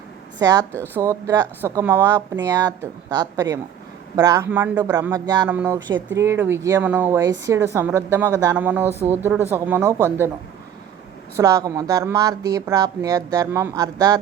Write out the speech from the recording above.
స్యాత్ శూద్ర సుఖమవాప్నుయాత్. తాత్పర్యము: బ్రాహ్మణుడు బ్రహ్మజ్ఞానమును, క్షత్రియుడు విజయమును, వైశ్యుడు సమృద్ధమగు ధనమును, శూద్రుడు సుఖమును పొందును. శ్లోకము: ధర్మార్థీ ప్రాప్నుయాద్ ధర్మం. అర్ధార్థీ.